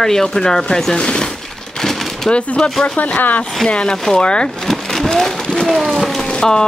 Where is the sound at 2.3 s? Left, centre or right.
Left.